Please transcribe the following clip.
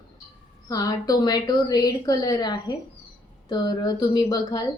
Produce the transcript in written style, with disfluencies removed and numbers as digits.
हा tomato red colour आहे, तर तुम्ही बघाल.